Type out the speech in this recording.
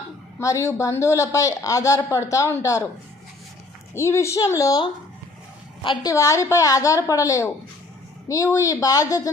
మరియు బంధువులపై ఆధారపడుతూ ఉంటారు. ఈ విషయంలో అట్టి వారిపై ఆధారపడలేవు. నీవు ఈ బాధ్యతను.